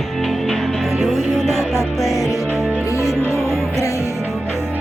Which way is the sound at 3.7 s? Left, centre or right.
Left.